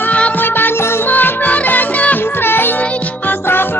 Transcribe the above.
មួយបាញ់មករែកដើមស្រីអស្រក។